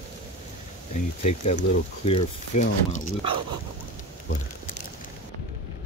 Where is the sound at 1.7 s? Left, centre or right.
Left.